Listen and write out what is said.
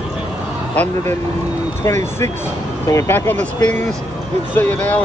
126. So we're back on the spins. We'll see you now.